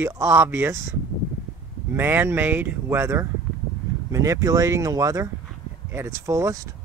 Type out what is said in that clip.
Obvious man-made weather, manipulating the weather at its fullest.